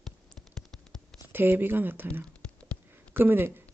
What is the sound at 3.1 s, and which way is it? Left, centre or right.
Speech, right.